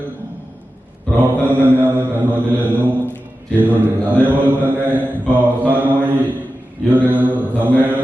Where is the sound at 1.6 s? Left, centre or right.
Right.